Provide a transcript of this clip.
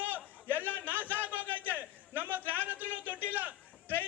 ಎಲ್ಲ ನಾಶ ಆಗೋಗೈತೆ. ನಮ್ಮ ಹತ್ರ ಯಾರ ಹತ್ರನೂ ದುಡ್ಡಿಲ್ಲ. ಟ್ರೈನ್.